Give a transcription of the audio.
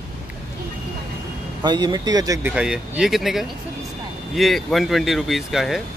हाँ, ये मिट्टी का जग दिखाइए। ये कितने का है? 120 का है। ये 120 रुपीज़ का है।